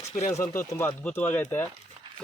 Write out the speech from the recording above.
Experience ಅಂತೂ ತುಂಬ ಅದ್ಭುತವಾಗೈತೆ.